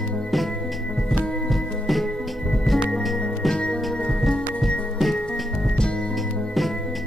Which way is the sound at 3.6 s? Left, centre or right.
Left.